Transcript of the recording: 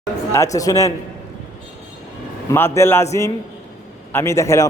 আচ্ছা শুনেন, মাদ্দে লাজিম আমি দেখাইলাম।